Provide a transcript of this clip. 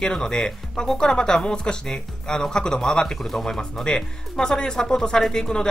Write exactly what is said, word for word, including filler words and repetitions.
けるので、まあ、ここからまたもう少しね、あの、角度も上がってくると思いますので、まあ、それでサポートされていくので。